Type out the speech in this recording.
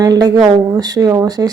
চ্যানেলটাকে অবশ্যই অবশ্যই।